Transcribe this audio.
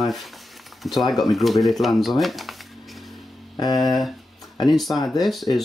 Until I got my grubby little hands on it. And inside this is